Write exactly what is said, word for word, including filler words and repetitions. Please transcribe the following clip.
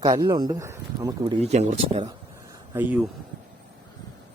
കല്ലുണ്ട്, നമുക്കിവിടെ ഇരിക്കാം കുറച്ച് നേരം. അയ്യോ.